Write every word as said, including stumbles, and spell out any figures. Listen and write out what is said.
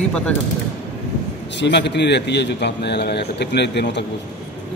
ही पता चलता है। सीमा कितनी रहती है जो दांत नया लगाया जाता है, कितने दिनों तक वो?